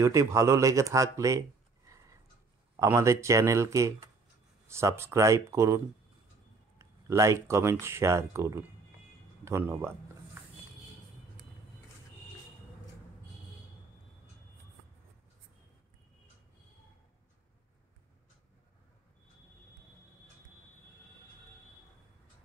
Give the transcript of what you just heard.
ভিডিওটি ভালো লেগে থাকলে আমাদের চ্যানেলকে সাবস্ক্রাইব করুন, like, comment, share করুন। ধন্যবাদ।